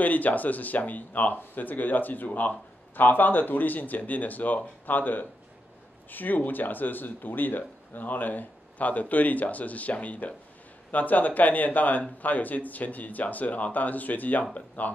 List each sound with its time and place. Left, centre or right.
0.0 s speech: left